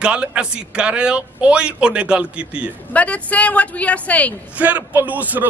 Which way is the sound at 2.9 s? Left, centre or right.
Centre.